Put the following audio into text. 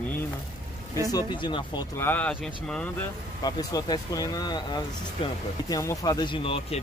Pessoa pedindo a foto lá, a gente manda pra pessoa tá escolhendo as estampas. E tem a almofada de nó que é